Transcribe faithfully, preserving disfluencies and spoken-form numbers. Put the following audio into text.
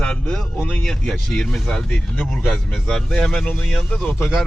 Mezarlığı onun ya, ya şehir mezarlığı değil, Lüleburgaz Mezarlığı, hemen onun yanında da otogar.